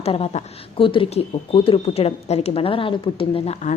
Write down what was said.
తర్వాత కూతురికి ఓ కూతురు పుట్టడం, తనకి మనవరాలు పుట్టిందన్న.